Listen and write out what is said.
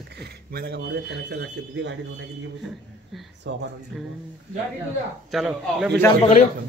मैंने कहा कनेक्शन रख दी गाड़ी धोने के लिए मुझे 100 बार। चलो ले विशाल पकड़ियो।